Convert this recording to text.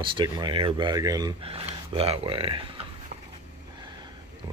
Stick my airbag in that way.